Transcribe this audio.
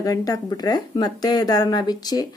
ಗಂಟು ಹಾಕ್ಬಿಟ್ರೆ ಮತ್ತೆ ದಾರನ ಬಿಚ್ಚಿ.